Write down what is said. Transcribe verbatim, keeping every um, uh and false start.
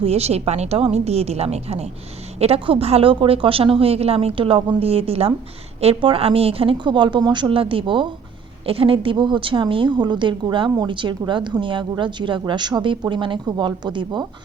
ধুয়ে সেই পানিটাও আমি দিয়ে দিলাম এখানে। এটা খুব ভালো করে কষানো হয়ে গেলে আমি একটু লবণ দিয়ে দিলাম। এরপর আমি এখানে খুব অল্প মশলা দিব। এখানে দিব হচ্ছে আমি হলুদের গুঁড়া, মরিচের গুঁড়া, ধনিয়া গুঁড়া, জিরা গুঁড়া, সবই পরিমাণে খুব অল্প দিব।